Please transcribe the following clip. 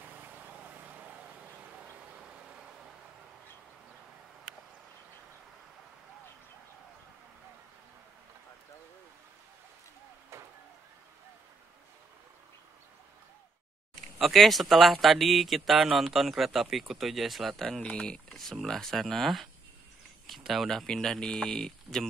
Oke, setelah tadi kita nonton kereta api Kutojaya Selatan di sebelah sana, kita udah pindah di jembatan.